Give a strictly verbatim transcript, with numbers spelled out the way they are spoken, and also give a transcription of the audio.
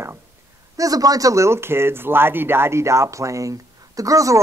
There's a bunch of little kids la-di-da-di-da playing. The girls are